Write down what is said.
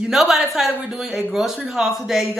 You know by the title, we're doing a grocery haul today. You